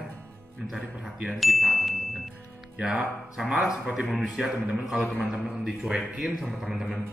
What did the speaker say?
Mencari perhatian kita, teman-teman. Ya, sama lah seperti manusia, teman-teman. Kalau teman-teman dicuekin sama teman-teman.